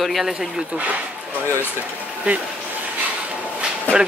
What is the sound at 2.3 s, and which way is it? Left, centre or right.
Speech, right.